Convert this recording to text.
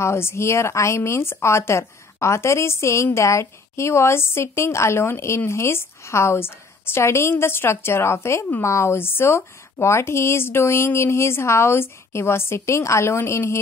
House. Here I means author. Author is saying that he was sitting alone in his house, studying the structure of a mouse. So what he is doing in his house? He was sitting alone in his